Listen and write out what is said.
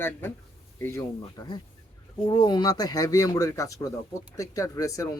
রাখবেন। এই যে ওড়নাটা, হ্যাঁ, পুরো ওড়নাতে হেভি এমব্রয়ডারি কাজ করে দাও প্রত্যেকটা ড্রেসের।